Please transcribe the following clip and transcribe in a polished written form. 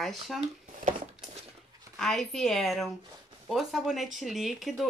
Aí vieram o sabonete líquido.